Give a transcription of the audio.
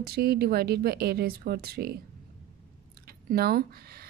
3 divided by a raised power 3. Now